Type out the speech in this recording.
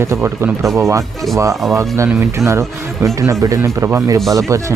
చేత పట్టుకుని ప్రభా వాగ్దానం వింటున్నారు. వింటున్న బిడ్డని ప్రభా మీరు బలపరచండి.